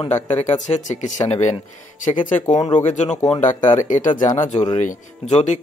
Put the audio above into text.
ডাক্তারের কাছে চিকিৎসা নেবেন। সেক্ষেত্রে কোন রোগের জন্য কোন ডাক্তার এটা জানা জরুরি। যদি